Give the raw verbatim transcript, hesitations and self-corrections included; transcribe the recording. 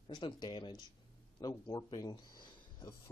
There's no damage, no warping of